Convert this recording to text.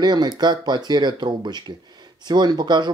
Проблемой, как потеря трубочки. Сегодня покажу.